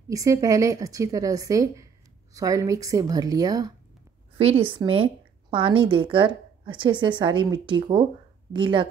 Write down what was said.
इसे पहले अच्छी तरह से सॉइल मिक्स से भर लिया, फिर इसमें पानी देकर अच्छे से सारी मिट्टी को गीला।